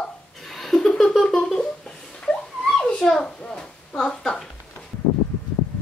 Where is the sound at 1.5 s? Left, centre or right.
Centre.